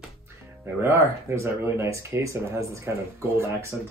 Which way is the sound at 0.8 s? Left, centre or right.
Right.